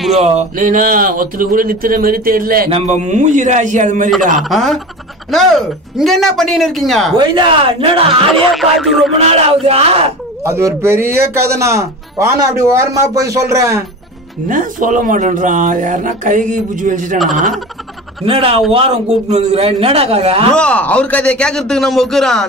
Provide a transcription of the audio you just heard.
Bro. நீனா ஒருத்தர் கூட நித்துற மாதிரி தெரியல. நம்ம மூஞ்சி ராசி அது மாதிரிடா. இங்க என்ன பண்ணின்னு இருக்கீங்க? கோயிந்தா என்னடா ஆளையே பார்த்து ரொம்ப நாள் ஆகுதா? அது ஒரு பெரிய கதைனா, வானா அப்படி ஓரமா போய் சொல்றேன். என்ன சொல்ல மாட்டேன்றான்? யாருன்னா கை கை பூச்சி வச்சுட்டானா? என்னடா ஓரம் கூப்பிட்டு வந்துக்கிற, என்னடா கதை? ப்ரோ அவர் கதையை கேட்கறதுக்கு நம்ம உட்கிறோம்.